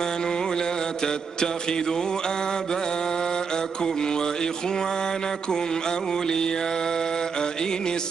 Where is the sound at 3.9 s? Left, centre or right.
Left.